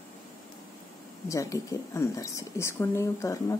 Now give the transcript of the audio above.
जाली के अंदर से। इसको नहीं उतारना।